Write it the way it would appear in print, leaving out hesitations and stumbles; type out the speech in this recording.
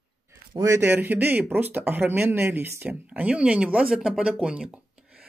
У этой орхидеи просто огроменные листья. Они у меня не влазят на подоконник.